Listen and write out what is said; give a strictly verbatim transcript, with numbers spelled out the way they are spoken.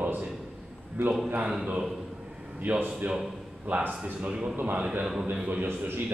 Bloccando gli osteoplasti, se non ricordo male, creano problemi con gli osteociti.